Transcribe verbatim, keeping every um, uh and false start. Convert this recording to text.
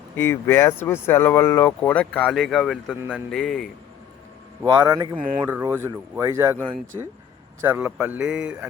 ఈ వేసవి సెలవుల్లో కూడా ఖాళీగా వెళ్తుందండి. వారానికి మూడు రోజులు వైజాగ్ నుంచి చర్లపల్లి.